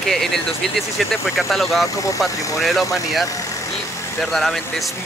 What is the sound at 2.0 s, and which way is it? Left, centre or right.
Speech, left.